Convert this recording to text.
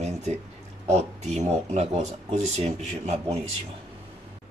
Veramente ottimo, una cosa così semplice ma buonissima.